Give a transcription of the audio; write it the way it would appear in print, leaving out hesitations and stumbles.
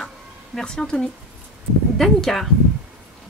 Merci Anthony. Danica.